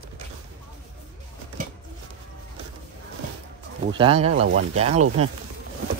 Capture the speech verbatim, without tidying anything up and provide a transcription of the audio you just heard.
Buổi sáng rất là hoành tráng luôn ha.